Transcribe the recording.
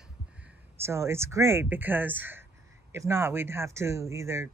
So it's great because if not, we'd have to either